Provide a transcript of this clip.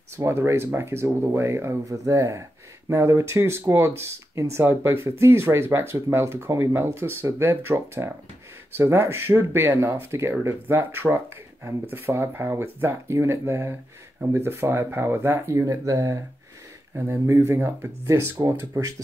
That's why the Razorback is all the way over there. Now, there were two squads inside both of these Razorbacks with Melta Combi Meltas, so they've dropped out. So that should be enough to get rid of that truck, and with the firepower with that unit there, and with the firepower that unit there, and then moving up with this squad to push the